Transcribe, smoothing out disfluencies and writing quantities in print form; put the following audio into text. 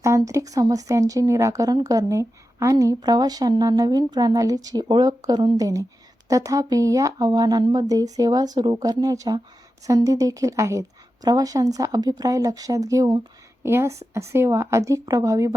तांत्रिक समस्यांचे निराकरण करणे आणि प्रवाशांना नवीन प्रणालीची ओळख करून देणे. तथापि, या आव्हानांमध्ये सेवा सुरू करण्याच्या संधीदेखील आहेत. प्रवाशांचा अभिप्राय लक्षात घेऊन या सेवा अधिक प्रभावी.